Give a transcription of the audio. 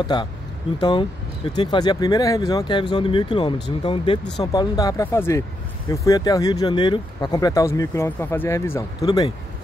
Então eu tinha que fazer a primeira revisão, que é a revisão de 1000 km. Então dentro de São Paulo não dava para fazer. Eu fui até o Rio de Janeiro para completar os 1000 km para fazer a revisão. Tudo bem.